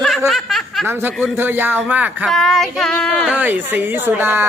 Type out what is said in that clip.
นามสกุลเธอยาวมากครับ ใช่ค่ะ เต้ยศรีสุดา